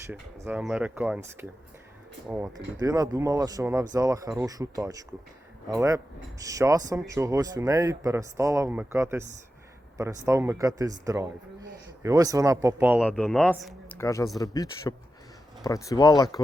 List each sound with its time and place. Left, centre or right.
0.1 s speech: centre
10.2 s speech: centre
13.1 s speech: centre